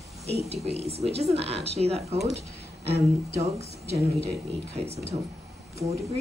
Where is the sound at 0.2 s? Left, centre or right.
Centre.